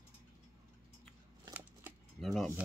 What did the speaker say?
They're not bad.